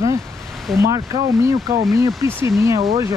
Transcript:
Né? O mar calminho, calminho, piscininha hoje.